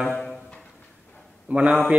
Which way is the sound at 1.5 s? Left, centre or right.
Right.